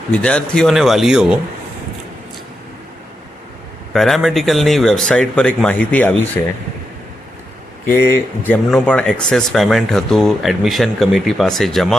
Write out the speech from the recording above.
વિદ્યાર્થીઓ અને વાલીઓ, પેરામેડિકલની વેબસાઇટ પર એક માહિતી આવી છે કે જેમનું પણ એક્સેસ પેમેન્ટ હતું, એડમિશન કમિટી પાસે જમા.